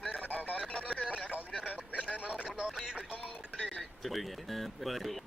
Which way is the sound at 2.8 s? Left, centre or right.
Centre.